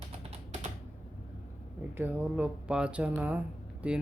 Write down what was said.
এটা হলো 5 আনা 3।